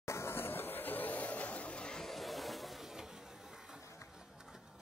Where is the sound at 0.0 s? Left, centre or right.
Left.